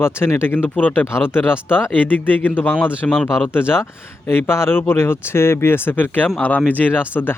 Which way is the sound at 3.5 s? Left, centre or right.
Left.